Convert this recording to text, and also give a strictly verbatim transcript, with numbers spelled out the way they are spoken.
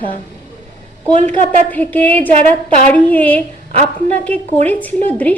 কলকাতা থেকে যারা তাড়িয়ে আপনাকে করেছিল।